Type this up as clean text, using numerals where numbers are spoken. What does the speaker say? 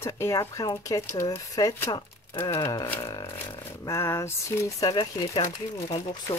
Et après enquête faite, s'il s'avère qu'il est perdu, vous rembourseront.